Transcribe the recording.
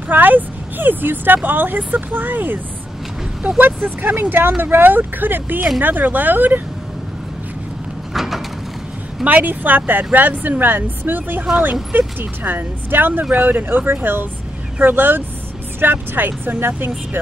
Surprise, he's used up all his supplies. But what's this coming down the road? Could it be another load? Mighty flatbed revs and runs, smoothly hauling 50 tons down the road and over hills, her loads strapped tight so nothing spills.